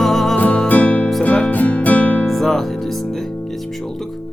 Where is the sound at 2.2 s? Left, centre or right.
Centre.